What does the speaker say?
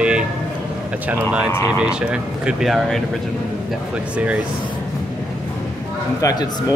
A Channel 9 TV show. Could be our own original Netflix series. In fact, it's more.